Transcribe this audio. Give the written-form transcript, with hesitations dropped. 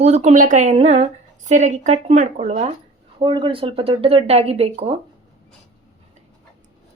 ಬೂದು ಕುಂಬಳಕಾಯನ್ನು ಸರಿಯಾಗಿ ಕಟ್ ಮಾಡ್ಕೊಳ್ಳುವ. ಹೋಳುಗಳು ಸ್ವಲ್ಪ ದೊಡ್ಡ ದೊಡ್ಡಾಗಿ ಬೇಕು.